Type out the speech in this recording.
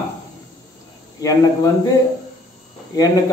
எனக்கு.